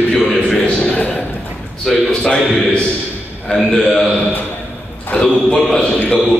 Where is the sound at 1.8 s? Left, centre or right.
Centre.